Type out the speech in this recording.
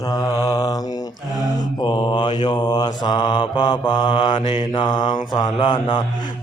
Saṅgho yo sabbapāṇīnaṃ saraṇaṃ